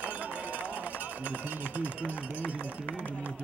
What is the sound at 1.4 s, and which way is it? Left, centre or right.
Speech, right.